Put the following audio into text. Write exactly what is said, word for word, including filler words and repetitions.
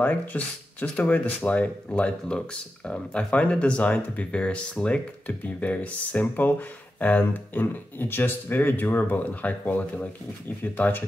Like just, just the way this light, light looks. Um, I find the design to be very slick, to be very simple, and in it's just very durable and high quality. Like if, if you touch it,